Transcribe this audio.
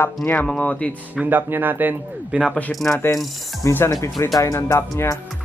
Daphnia, mga otits. Yung Daphnia natin, pinapaship natin. Minsan nagpi-free tayo ng Daphnia.